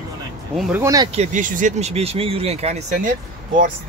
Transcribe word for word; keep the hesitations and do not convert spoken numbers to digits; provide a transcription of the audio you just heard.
o'n birga o'n ikki, besh yuz yetmish besh ming yurgan, konditsioner bor.